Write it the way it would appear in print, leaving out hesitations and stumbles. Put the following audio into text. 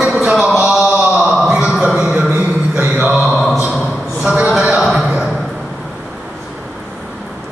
पूछा, वमा तिलका बियमीनिका या मूसा, मूसा तेरा दायां हाथ में क्या है?